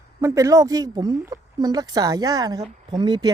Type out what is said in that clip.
มันเป็นโรคที่ผมมันรักษายากนะครับ ผมมีเพียง